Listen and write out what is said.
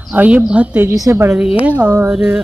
और ये बहुत तेज़ी से बढ़ रही है और।